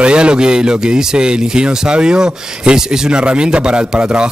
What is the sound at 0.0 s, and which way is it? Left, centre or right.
Speech, right.